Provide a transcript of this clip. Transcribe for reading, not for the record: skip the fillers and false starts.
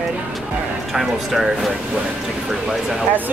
Time will start like when I take the first bite. Is that how? As